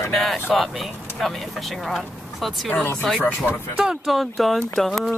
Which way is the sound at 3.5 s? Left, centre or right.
Left.